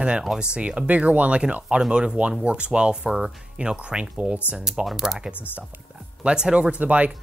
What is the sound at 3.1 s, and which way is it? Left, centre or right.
Speech, centre.